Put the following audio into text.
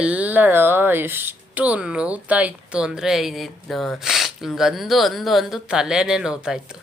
ಎಲ್ಲ ಎಷ್ಟು ನೋವ್ತಾ ಇತ್ತು ಅಂದರೆ, ಹಿಂಗಂದು ಅಂದು ಅಂದು ತಲೆನೇ ನೋವ್ತಾ ಇತ್ತು.